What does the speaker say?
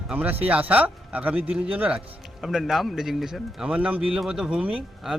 আমরা সেই আশা আগামী দিনের জন্য রাখছি। আপনার নাম, ডেজিগনেশন? আমার নাম বিল্বব্রত ভৌমিক।